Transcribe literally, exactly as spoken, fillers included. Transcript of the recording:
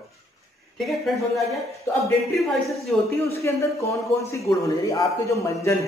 ठीक है फ्रेंड्स, समझ आ गया। तो अब डेंटिफ्राइसेस जो होती है उसके अंदर कौन कौन सी गुण होने, यानी आपके जो मंजन है।